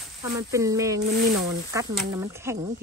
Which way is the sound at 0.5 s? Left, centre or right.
Centre.